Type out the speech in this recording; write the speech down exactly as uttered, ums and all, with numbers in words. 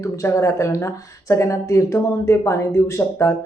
तुमच्या घरातल्यांना सगळ्यांना तीर्थ म्हणून ते पाणी देऊ शकतात.